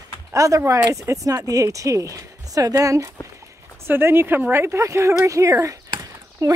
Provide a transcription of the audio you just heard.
Otherwise, it's not the AT. So then you come right back over here.